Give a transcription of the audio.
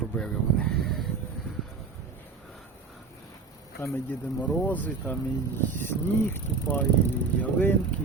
Робили вони. Там і Діди Морози, там і сніг, типа, і ялинки.